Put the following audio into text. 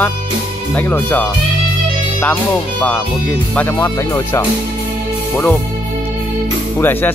Đánh nồi trở 8 ôm và 1300W đánh nồi trở 4 ôm. Cục đẩy xe.